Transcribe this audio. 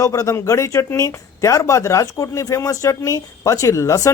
સૌપ્રથમ ગળી ચટણી, ત્યારબાદ રાજકોટની ફેમસ ચટણી, પછી લસણ.